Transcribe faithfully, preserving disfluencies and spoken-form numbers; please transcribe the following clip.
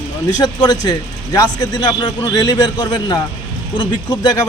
নিষেধ করেছে যে আজকের দিনে আপনারা কোনো র্যালি বের করবেন না, কোনো বিক্ষোভ দেখাবেন।